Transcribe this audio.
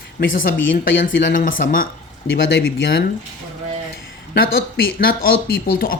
May sasabihin pa yan sila ng masama. Di ba, Day Vivian? Correct. Not all people to.